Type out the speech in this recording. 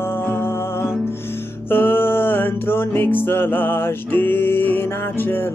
Într-un mic sălaș din același.